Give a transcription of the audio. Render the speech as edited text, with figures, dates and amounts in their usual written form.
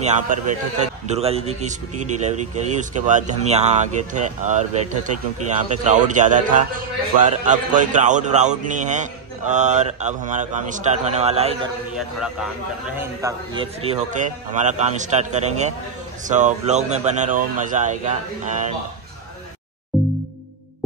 यहाँ पर बैठे थे, दुर्गा दीदी की स्कूटी की डिलीवरी करी, उसके बाद हम यहाँ आ गए थे और बैठे थे क्योंकि यहाँ पे क्राउड ज़्यादा था, पर अब कोई क्राउड व्राउड नहीं है और अब हमारा काम स्टार्ट होने वाला है। इधर भैया थोड़ा काम कर रहे हैं, इनका ये फ्री होके हमारा काम स्टार्ट करेंगे। सो ब्लॉग में बने रहो, मज़ा आएगा। एंड।